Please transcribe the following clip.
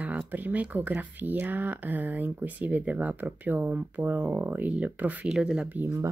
La prima ecografia in cui si vedeva proprio un po' il profilo della bimba.